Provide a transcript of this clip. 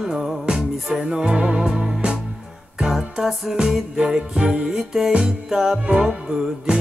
の店の片隅で聴いていたボブ・ディ。